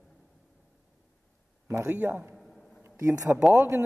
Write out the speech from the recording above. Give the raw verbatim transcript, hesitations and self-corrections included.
Maria, die im Verborgenen